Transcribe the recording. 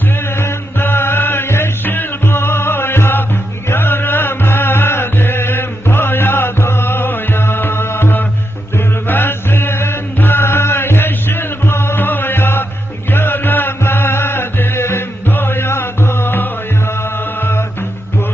Türbesinde yeşil boya göremedim doya doya. Türbesinde yeşil boya göremedim doya doya.